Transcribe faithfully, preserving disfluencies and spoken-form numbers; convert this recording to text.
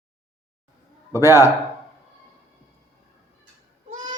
बब्या.